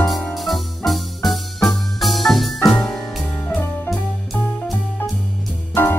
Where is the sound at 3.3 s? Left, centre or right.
Left.